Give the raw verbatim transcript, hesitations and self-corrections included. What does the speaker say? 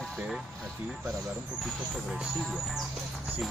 Ustedes aquí para hablar un poquito sobre Sigua.